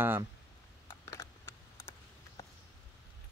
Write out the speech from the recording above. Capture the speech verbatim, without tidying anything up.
Time.